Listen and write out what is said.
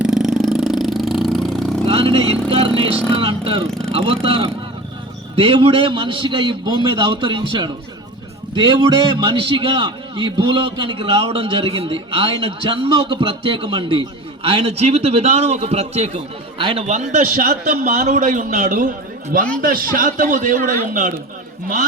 దానినే ఇన్కార్నేషన్ అని అంటారు, అవతారం. దేవుడే మనిషిగా ఈ భూమి మీద అవతరించాడు. దేవుడే మనిషిగా ఈ భూలోకానికి రావడం జరిగింది. ఆయన జన్మ ఒక ప్రత్యేకమండి. ఆయన జీవిత విధానం ఒక ప్రత్యేకం. ఆయన 100% మానవుడై ఉన్నాడు, 100% దేవుడై ఉన్నాడు.